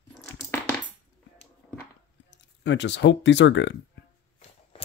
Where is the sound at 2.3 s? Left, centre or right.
Left.